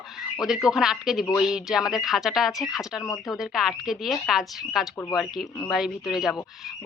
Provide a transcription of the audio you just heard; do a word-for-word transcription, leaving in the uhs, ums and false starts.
ওদেরকে ওখানে আটকে দিব, ওই যে আমাদের খাঁচাটা আছে খাঁচাটার মধ্যে ওদেরকে আটকে দিয়ে কাজ কাজ করবো আর কি, বাড়ির ভিতরে যাব।